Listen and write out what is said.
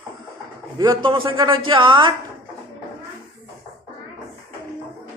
বৃহত্তম সংখ্যাটা হচ্ছে 8।